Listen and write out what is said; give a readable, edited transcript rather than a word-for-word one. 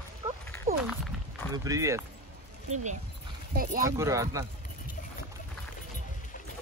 Ну привет. Привет. Аккуратно.